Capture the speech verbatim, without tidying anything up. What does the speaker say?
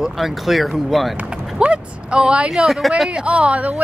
Unclear who won. What? Oh, I know, the way, oh, the way.